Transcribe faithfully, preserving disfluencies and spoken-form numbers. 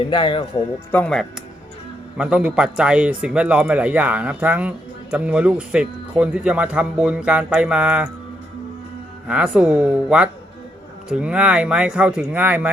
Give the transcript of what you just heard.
ได้ก็โหต้องแบบ มันต้องดูปัจจัยสิ่งแวดล้อมหลายๆอย่างนะครับ ทั้งจำนวนลูกศิษย์คนที่จะมาทำบุญการไปมา หาสู่วัด ถึงง่ายไหมเข้าถึงง่ายไหม